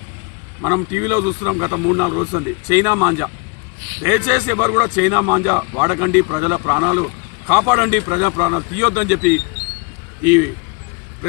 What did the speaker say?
మనం టీవీలో చూస్తున్నాం గత 3-4 రోజులు చైనా మాంజా. దయచేసి ఎవరు కూడా చైనా మాంజా వాడకండి, ప్రజల ప్రాణాలు కాపాడండి, ప్రజా ప్రాణాలు తీయొద్దని చెప్పి ఈ.